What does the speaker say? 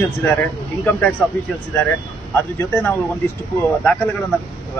ಇದ್ದಾರೆ, income tax officials ಇದ್ದಾರೆ. ಅದ್ರ ಜೊತೆ ನಾವು ಒಂದಿಷ್ಟು ದಾಖಲೆಗಳನ್ನು.